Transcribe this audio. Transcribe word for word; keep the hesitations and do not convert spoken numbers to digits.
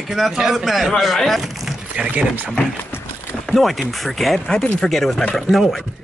And that's all that matters. Am I right? I've gotta get him something. No, I didn't forget. I didn't forget it was my brother. No, I.